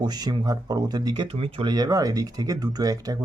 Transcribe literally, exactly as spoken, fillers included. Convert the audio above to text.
পশ্চিমঘাট পর্বতের দিকে তুমি চলে যাবে। আর এদিক থেকে দুটো একটা।